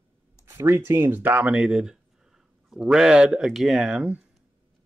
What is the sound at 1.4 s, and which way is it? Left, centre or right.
A man's voice, centre.